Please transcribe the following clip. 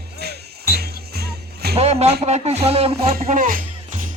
ಮ್ಯಾಸರಹಟ್ಟಿ ಶಾಲೆಯ ವಿದ್ಯಾರ್ಥಿಗಳು.